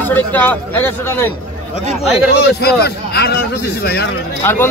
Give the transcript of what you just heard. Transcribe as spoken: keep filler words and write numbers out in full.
টাকা এগারোশো টাকা নেন। আর।